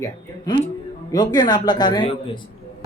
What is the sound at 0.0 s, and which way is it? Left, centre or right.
Speech, centre.